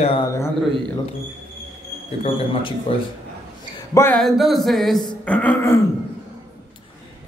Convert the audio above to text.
Alejandro y el otro, que creo que es más chico ese. Vaya, entonces.